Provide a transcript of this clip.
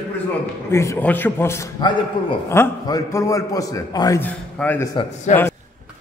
Proizvodnu prvo. Hoću posle. Hajde prvo. A? Hajde prvo ili posle? Ajde. Hajde sad. Ajde.